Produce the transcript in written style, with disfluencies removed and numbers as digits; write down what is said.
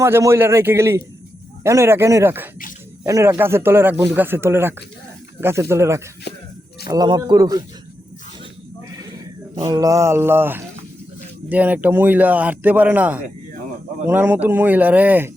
মাঝে মহিলা রেখে গেলি। এনই রাখ, এনই রাখ, এনই রাখ, গাছের তলে রাখ বন্ধু, গাছের তলে রাখ, গাছের তলে রাখ। আল্লাহ মাফ করুক। আল্লাহ আল্লাহ, দেন একটা মহিলা হাঁটতে পারে না, ওনার মতন মহিলা রে।